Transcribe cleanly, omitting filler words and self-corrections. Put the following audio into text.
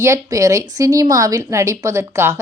இயற்பெயரை சினிமாவில் நடிப்பதற்காக.